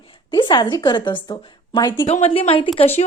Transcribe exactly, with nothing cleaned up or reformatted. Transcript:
ती साजरी करत असतो. माहिती मधली माहिती कशी?